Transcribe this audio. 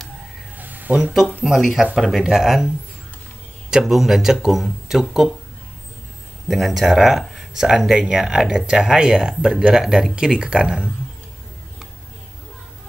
Untuk melihat perbedaan cembung dan cekung cukup dengan cara seandainya ada cahaya bergerak dari kiri ke kanan.